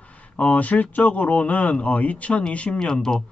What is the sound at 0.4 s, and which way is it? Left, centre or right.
Speech, left.